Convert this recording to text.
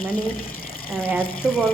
মানে এত বড়।